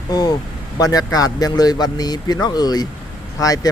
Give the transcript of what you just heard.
โอ้ บรรยากาศเมืองเลยวันนี้พี่น้องเอ๋ย ถ่ายแต่